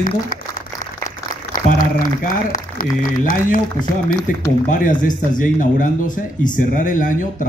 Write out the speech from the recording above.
Para arrancar el año, pues obviamente con varias de estas ya inaugurándose y cerrar el año.